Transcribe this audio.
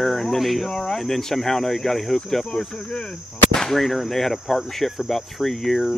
And then somehow he got hooked up with Greener, and they had a partnership for about 3 years.